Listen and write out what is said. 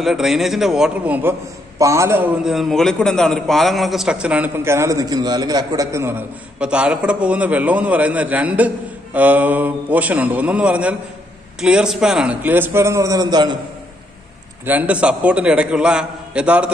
ഡ്രൈനേജിന്റെ water പോകുമ്പോൾ മുകളിൽ കൂടെ എന്താണ് ഒരു പാലങ്ങളൊക്കെ സ്ട്രക്ചറാണ് ഇപ്പം കനാൽ നിൽക്കുന്നത്, അല്ലെങ്കിൽ അക്വഡക്ട് എന്ന് പറയുന്നത്. അപ്പോൾ താഴെ കൂടെ പോകുന്ന വെള്ളം എന്ന് പറയുന്ന രണ്ട് പോർഷൻ ഉണ്ട്. ഒന്നെന്ന് പറഞ്ഞാൽ ക്ലിയർ സ്പാൻ ആണ്. ക്ലിയർ സ്പാൻ എന്ന് പറഞ്ഞാൽ എന്താണ്? രണ്ട് സപ്പോർട്ടിന്റെ ഇടയ്ക്കുള്ള യഥാർത്ഥ